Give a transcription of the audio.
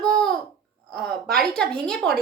বাড়িটা ভেঙে পড়ে।